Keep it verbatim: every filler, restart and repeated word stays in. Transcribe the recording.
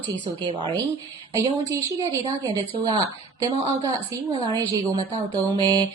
ကျိန်ဆိုခဲ့ပါတယ်။အယုံအကြည်ရှိတဲ့ဒေသခံတချို့ကသင်္ဘောအောက်ကစီးဝင်လာတဲ့ရေကိုမသောက်သုံးဘဲ။